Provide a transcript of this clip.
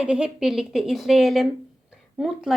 Haydi hep birlikte izleyelim. Mutlaka.